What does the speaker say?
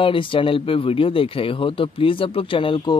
इस चैनल पे वीडियो देख रहे हो तो प्लीज़ आप लोग चैनल को